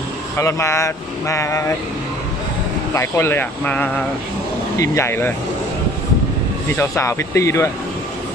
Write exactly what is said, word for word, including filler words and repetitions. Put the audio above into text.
อารอนมามา หลายคนเลยอ่ะ มา ทีมใหญ่เลย มีสาวๆพริตตี้ด้วย